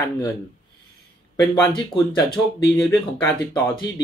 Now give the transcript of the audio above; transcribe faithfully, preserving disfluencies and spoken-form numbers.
เงิน เป็นวันที่คุณจะโชคดีในเรื่องของการติดต่อที่